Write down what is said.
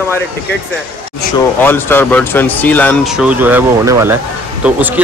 हमारे टिकट्स हैं। Show all star bird show and sea lion show जो है वो होने वाला है, तो उसकी।